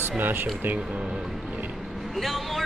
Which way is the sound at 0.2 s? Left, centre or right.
Right.